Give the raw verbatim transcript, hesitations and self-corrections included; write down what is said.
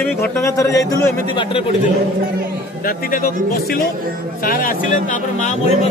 ଘଟଗାଁ ଥରେ ଯାଇଥିଲୁ, ଏମିତି ବାଟରେ ପଡ଼ିଥିଲୁ, ରାତିଟାକ ବସିଲୁ, ସାର୍ ଆସିଲେ, ତାପରେ ମା ମହିମା।